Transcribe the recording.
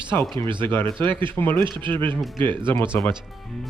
Całkiem już zegary, to jak już pomalujesz, to przecież będziesz mógł je zamocować.